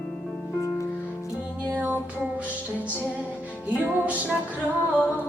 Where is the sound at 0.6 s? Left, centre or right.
Left.